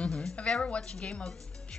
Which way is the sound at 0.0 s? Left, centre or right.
Centre.